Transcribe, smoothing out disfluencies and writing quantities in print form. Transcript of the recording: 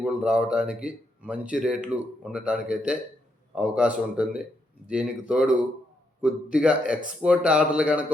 రావటానికి, మంచి రేట్లు ఉండటానికైతే అవకాశం ఉంటుంది. దీనికి తోడు కొద్దిగా ఎక్స్పోర్ట్ ఆర్డర్లు కనుక.